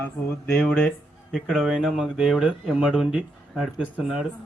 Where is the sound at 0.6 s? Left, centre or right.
Centre.